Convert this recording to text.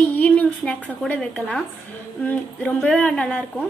Evening ஸ்நாக்ஸை கூட வைக்கலாம். ரொம்பவே நல்லாயிருக்கும்.